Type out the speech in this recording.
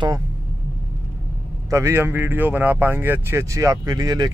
तभी हम वीडियो बना पाएंगे अच्छी अच्छी आपके लिए। लेके।